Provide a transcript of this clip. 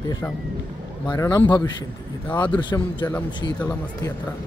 तेषां मरणं भविष्यति। एतादृशं जलं शीतलमस्ति अत्र।